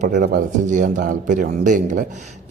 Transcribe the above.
പ്രോപ്പർട്ടിയുടെ പരസ്യം ചെയ്യാൻ താല്പര്യമുണ്ട് എങ്കിൽ.